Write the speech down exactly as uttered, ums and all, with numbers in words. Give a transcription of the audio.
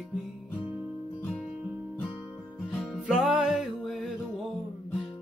Me. Fly where the warm.